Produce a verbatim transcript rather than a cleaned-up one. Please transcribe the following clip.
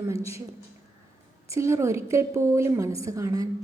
മനുഷ്യർ. ചിലർ ഒരിക്കൽ പോലും മനസ്സ് കാണാൻ.